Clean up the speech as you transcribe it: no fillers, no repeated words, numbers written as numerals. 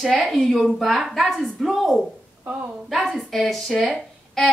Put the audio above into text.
In Yoruba, that is blow. Oh. That is ẹ̀ṣẹ́.